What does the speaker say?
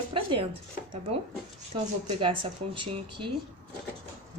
Pra dentro, tá bom? Então, eu vou pegar essa pontinha aqui.